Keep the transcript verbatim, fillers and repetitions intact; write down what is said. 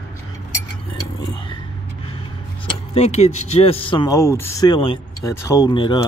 So I think it's just some old sealant that's holding it up.